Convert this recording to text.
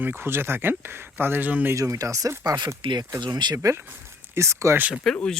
খুঁজে থাকেন তাদের জন্য এই জমিটা আছে। পারফেক্টলি একটা জমি শেপের, স্কোয়ার শেপের। ওই।